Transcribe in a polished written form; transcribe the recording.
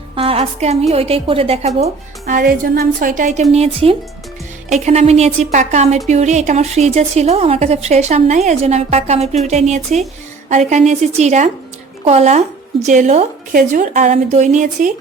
আর আজকে আমি ওইটাই করে দেখাবো। আর এর জন্য আমি 6টা আইটেম নিয়েছি। এখানে আমি নিয়েছি পাকা আমের পিউরি, এটা আমার ফ্রিজে ছিল, আমার কাছে ফ্রেশ আম নাই, এর জন্য আমি পাকা আমের পিউরিটাই নিয়েছি। আর এখানে নিয়েছি চিড়া, কলা, জেলো, খেজুর, আর আমি দই নিয়েছি।